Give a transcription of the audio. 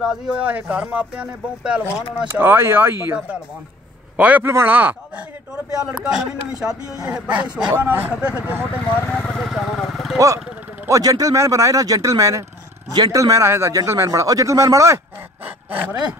راضی ہویا، ایہہ گھر ماپیاں نے، بہوں پہلوان ہونا شاہ۔ آئی، آئی۔ بڑا پہلوان۔ آئے پہلوانا۔ ایہہ ٹر پیا لڑکا، نویں نویں شادی ہوئی، ایہہ بڑے شوقاں نال کھبے سجے موڈھے مارنے آ، بڑے چاواں نال، کھبے سجے موڈھے۔ او جینٹل مین بنائے نا، جینٹل مین۔ جینٹل مین آئے دا، جینٹل مین بنا۔ او جینٹل مین بنا اوئے۔ مرے۔